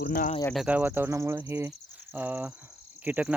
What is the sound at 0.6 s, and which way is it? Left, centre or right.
Speech, right.